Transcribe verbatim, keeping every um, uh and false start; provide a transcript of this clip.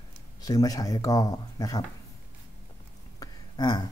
ซื้อมาใช้ก็นะครับ อ่า